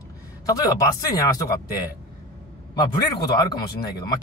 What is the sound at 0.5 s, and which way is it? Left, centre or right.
Speech, centre.